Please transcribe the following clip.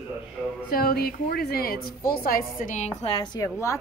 So the Accord is in its full-size sedan class. You have lots